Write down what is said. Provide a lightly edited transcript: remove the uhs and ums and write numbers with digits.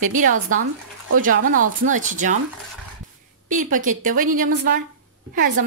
Ve birazdan ocağımın altını açacağım. Bir pakette vanilyamız var. Her zaman.